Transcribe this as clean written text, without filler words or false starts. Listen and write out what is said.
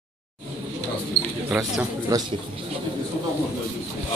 Здрасте. Здрасте.